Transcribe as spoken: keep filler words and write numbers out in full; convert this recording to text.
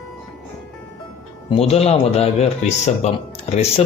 முதலாவதாக ரிஷபம். ரிஷப.